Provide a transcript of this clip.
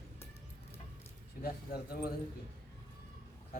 शिव्या जरा जवळ धर की.